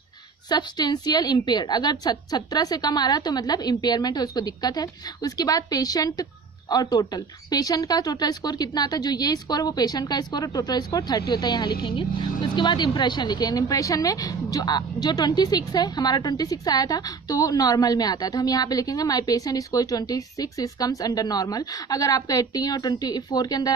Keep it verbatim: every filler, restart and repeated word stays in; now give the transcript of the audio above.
Substantial impaired, अगर सत्रह से कम आ रहा है तो मतलब इम्पेयरमेंट है, उसको दिक्कत है। उसके बाद पेशेंट और टोटल, पेशेंट का टोटल स्कोर कितना आता है, जो ये स्कोर है वो पेशेंट का स्कोर और total score thirty होता है, यहाँ लिखेंगे। उसके बाद इंप्रेशन लिखेंगे। इंप्रेशन में जो जो ट्वेंटी सिक्स है, हमारा ट्वेंटी सिक्स आया था तो वो नॉर्मल में आता है, तो हम यहाँ पे लिखेंगे my patient score twenty six is comes under normal. अगर आपका एटीन और ट्वेंटी फोर के अंदर।